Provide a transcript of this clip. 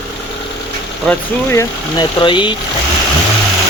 Працює, не троїть.